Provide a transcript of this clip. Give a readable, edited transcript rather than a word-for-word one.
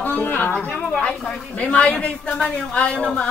May mayonnaise naman yung ayaw na.